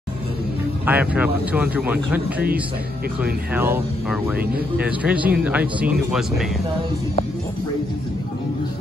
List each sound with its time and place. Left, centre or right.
0.8 s speech: centre